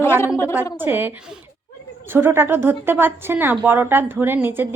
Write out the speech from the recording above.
আনন্দ পাচ্ছে। ছোটটা তো ধরতে পারছে না, বড়টা ধরে নিচের।